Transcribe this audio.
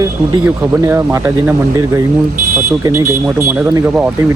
તૂટી ગયું, ખબર નહીં હવે માતાજીના મંદિર ગયું હતું કે નહીં ગયું હતું, મને તો નહીં ખબર. ઓટોમેટિક.